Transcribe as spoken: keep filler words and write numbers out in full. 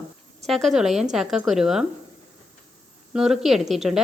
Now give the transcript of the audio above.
ചക്കച്ചുളയും ചക്കക്കുരുവും നുറുക്കിയെടുത്തിട്ടുണ്ട്.